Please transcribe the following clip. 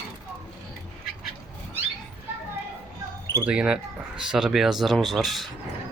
Burada yine sarı beyazlarımız var.